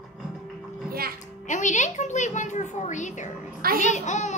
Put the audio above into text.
Yeah. And we didn't complete 1 through 4 either. We almost.